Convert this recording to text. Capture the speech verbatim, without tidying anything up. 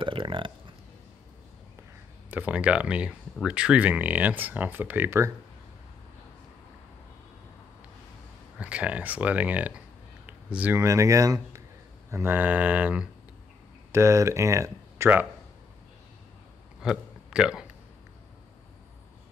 That or not. Definitely got me retrieving the ant off the paper. Okay, so letting it zoom in again, and then dead ant drop. What? Go.